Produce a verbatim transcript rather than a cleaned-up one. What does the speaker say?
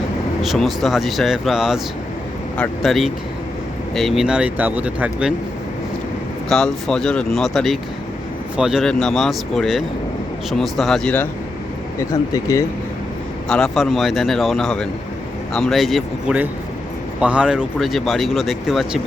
সমস্ত হাজি সাহেবরা আজ আট তারিখ এই মিনার এই তাঁবুতে থাকবেন। কাল ফজর ন তারিখ ফজরের নামাজ পড়ে সমস্ত হাজিরা এখান থেকে আরাফার ময়দানে রওনা হবেন। আমরা এই যে উপরে পাহাড়ের উপরে যে বাড়িগুলো দেখতে পাচ্ছি।